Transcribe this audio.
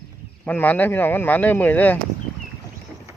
มันๆ เด้อพี่น้อง มันๆ เด้อมื้อนี้เด้อ